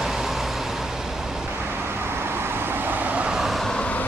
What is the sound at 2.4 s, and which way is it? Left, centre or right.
Vehicle, right.